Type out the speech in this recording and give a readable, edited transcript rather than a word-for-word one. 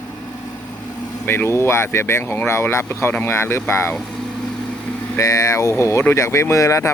ไม่รู้ว่าเสียแบงค์ของเรารับเข้าทำงานหรือเปล่า แต่โอ้โห ดูจากฝีมือแล้วทำ